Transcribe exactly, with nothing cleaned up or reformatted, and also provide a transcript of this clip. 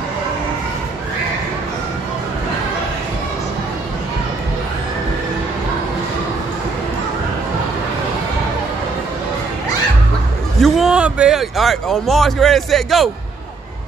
You won, Belle. All right, on March, get ready, set, go.